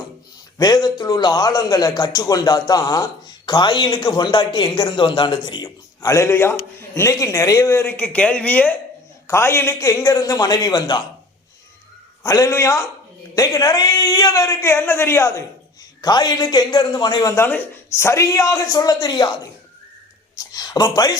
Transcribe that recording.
வேதத்தில் உள்ள ஆழங்களை கற்றுக்கொண்டா தான் காயினுக்கு பொண்டாட்டி எங்கிருந்து வந்தான்னு தெரியும். அல்லேலூயா. இன்னைக்கு நிறைய பேருக்கு கேள்வியே, காயினுக்கு எங்கிருந்து மனைவி வந்தான்? அல்லேலூயா. இன்னைக்கு நிறைய பேருக்கு என்ன தெரியாது, காயினுக்கு எங்க இருந்து மனைவி வந்தான்னு சரியாக சொல்ல தெரியாது. அப்ப.